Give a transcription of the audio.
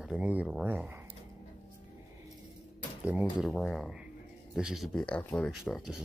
They moved it around. They moved it around. This used to be athletic stuff. This is